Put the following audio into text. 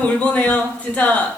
울보네요. 진짜.